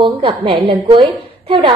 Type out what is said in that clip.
Muốn gặp mẹ lần cuối. Theo đó.